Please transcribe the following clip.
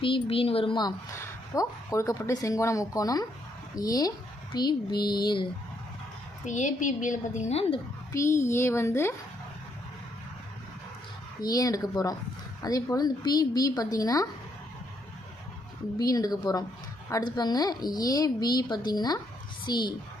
ஏபிபின்னு வருமா? இப்போது கொடுக்கப்பட்ட செங்கோண முக்கோணம் ஏபிபியில், இப்போ ஏபிபியில் பார்த்திங்கன்னா இந்த பிஏ வந்து ஏன்னு எடுக்க போகிறோம். அதே போல் இந்த பிபி பார்த்திங்கன்னா பின்னு எடுக்க போகிறோம். அடுத்து பாருங்க, ஏபி பார்த்திங்கன்னா சி.